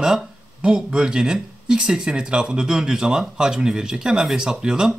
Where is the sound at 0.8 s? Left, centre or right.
Centre.